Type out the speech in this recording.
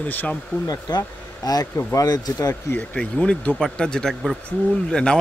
সম্পূর্ণ একটা একবারে যেটা কি একটা ইউনিক দোপাট্টা, যেটা একবার ফুল।